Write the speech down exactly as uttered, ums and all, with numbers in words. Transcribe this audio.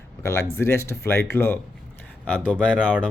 ఒక లగ్జరియస్ట్ ఫ్లైట్లో దుబాయ్ రావడం.